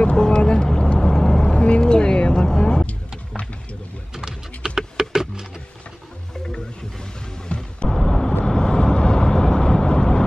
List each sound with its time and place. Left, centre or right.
0.0 s vehicle: centre
4.1 s typing: centre
7.4 s music: left
7.9 s vehicle: centre